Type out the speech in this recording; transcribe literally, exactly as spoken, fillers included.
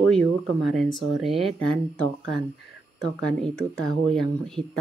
Puyuh kemarin sore dan tokan. Tokan itu tahu yang hitam.